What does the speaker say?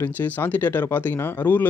இருந்துச்சு. சாந்தி தேட்டரை பார்த்தீங்கன்னா கரூரில்.